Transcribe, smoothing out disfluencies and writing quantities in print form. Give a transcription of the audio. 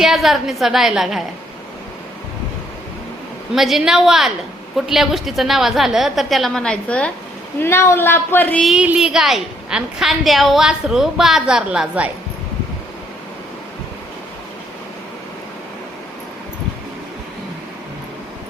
शेजारणीचा dialogue आहे. म्हणजे नवाल कुठल्या गोष्टीचं नावा झालं तर त्याला म्हणायचं नवला परी गाय आणि खांद्या वासरू बाजारला जाय.